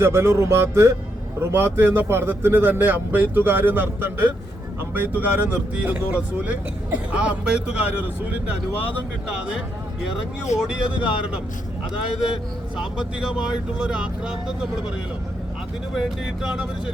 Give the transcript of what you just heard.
ജബലു റുമാത്ത്, റുമാത്ത് എന്ന പദത്തിന് തന്നെ അമ്പെയ്ത്തുകാര് നിർത്തണ്ട്. അമ്പെയ്ത്തുകാരെ നിർത്തിയിരുന്നു റസൂല്. ആ അമ്പെയ്ത്തുകാര് റസൂലിന്റെ അനുവാദം കിട്ടാതെ ഇറങ്ങി ഓടിയത് കാരണം, അതായത് സാമ്പത്തികമായിട്ടുള്ള ഒരു ആക്രാന്തം നമ്മൾ പറയലോ, അതിനു വേണ്ടിയിട്ടാണ് അവർ.